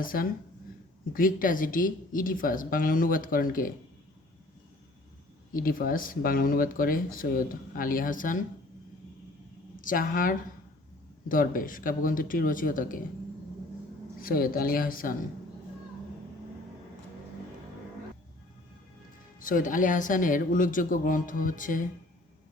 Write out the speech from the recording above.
Hasan. Greek tragedy Oedipus Bangla অনুবাদ করেন কে? Oedipus Bangla অনুবাদ করে সৈয়দ আলী আহসান। চাহার দরবেশ কাব্যগ্রন্থটির রচয়িতা কে? সৈয়দ আলী আহসান। সৈয়দ আলী আহসানের উল্লেখযোগ্য গ্রন্থ হচ্ছে।